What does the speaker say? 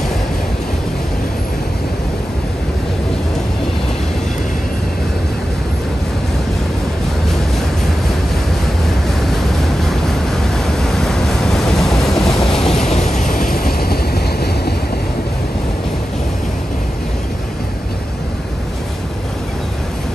(no speech)